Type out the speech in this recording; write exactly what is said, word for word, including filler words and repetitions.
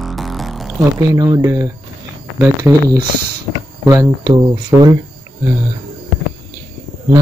Okay, now the battery is one to full. Uh,